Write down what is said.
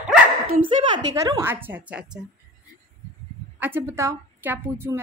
तुमसे बातें करूं? अच्छा अच्छा अच्छा अच्छा, बताओ क्या पूछूं मैं?